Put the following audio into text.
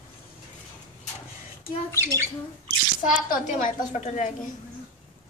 क्या किया था? 7 होते हैं हमारे पास टोटल रह गए।